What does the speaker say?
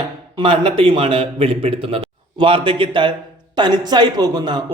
മരണത്തെയുമാണ് വെളിപ്പെടുത്തുന്നത്. വാർദ്ധക്യത്താൽ തനിച്ചായി പോകുന്ന.